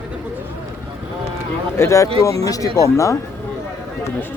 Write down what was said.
এটা একটু মিষ্টি কম না? একটু মিষ্টি।